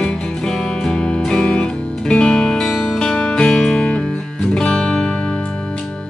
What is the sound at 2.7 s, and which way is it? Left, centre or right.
Music, centre.